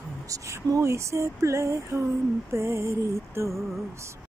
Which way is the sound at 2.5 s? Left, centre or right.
Right.